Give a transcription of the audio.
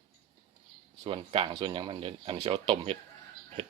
ส่วนก้างส่วนหยังมัน เดี๋ยวอันนี้สิเอาต้มเฮ็ด